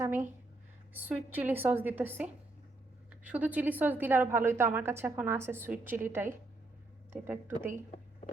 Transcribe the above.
আমি sweet chilli sauce দিতেছি। শুধু চিলি সস দিলে আরও ভালোই তো, আমার কাছে এখন আছে সুইট চিলিটাই, তো এটা একটু দিই।